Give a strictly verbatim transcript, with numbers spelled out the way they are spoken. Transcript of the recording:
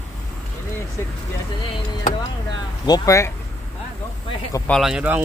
Ini biasanya ininya doang udah Gope. Ah, gope. Kepalanya doang.